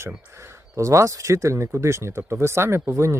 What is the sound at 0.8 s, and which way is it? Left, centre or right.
Speech, right.